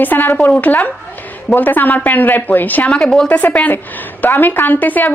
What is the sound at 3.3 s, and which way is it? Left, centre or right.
Speech, left.